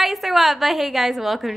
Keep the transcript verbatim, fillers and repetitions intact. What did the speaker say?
Or what, but hey guys, welcome.